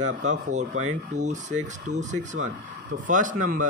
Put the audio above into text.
आपका 4.26261। तो first number.